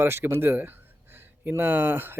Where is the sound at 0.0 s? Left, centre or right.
Right.